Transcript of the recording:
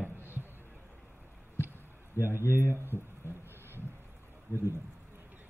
Derrière, il y a 2 ans.